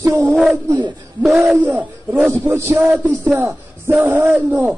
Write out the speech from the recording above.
Сьогодні має розпочатися загально.